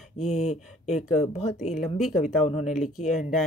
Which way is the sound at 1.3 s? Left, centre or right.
Left.